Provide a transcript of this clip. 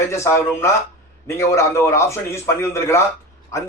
Changes ஆகணும்னா நீங்கள் அந்த ஒரு ஆப்ஷன் யூஸ் பண்ணி இருந்திருக்கலாம். அந்த